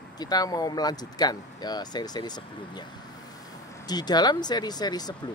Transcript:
Kita mau melanjutkan seri-seri sebelumnya. Di dalam seri-seri sebelumnya.